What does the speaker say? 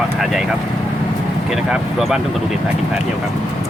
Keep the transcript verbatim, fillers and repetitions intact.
หาดใหญ่ครับ โอเคนะครับครัวบ้านทุ่งกระดูกเด็ดพากินพาเที่ยวครับ